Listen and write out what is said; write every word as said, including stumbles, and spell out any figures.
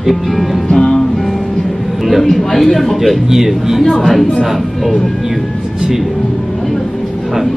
아. 이제 일, 이, 삼, 사, 오, 육, 칠, 팔.